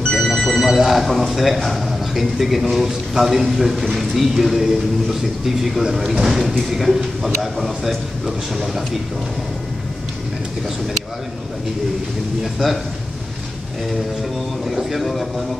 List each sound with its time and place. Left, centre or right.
0.1 s telephone bell ringing: centre
0.6 s speech: centre
14.7 s speech: centre